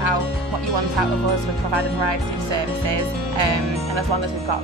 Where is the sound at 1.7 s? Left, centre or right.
Right.